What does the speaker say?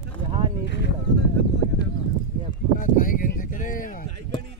यहाँ नीरी भाई।